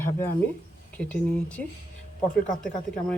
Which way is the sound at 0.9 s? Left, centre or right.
Centre.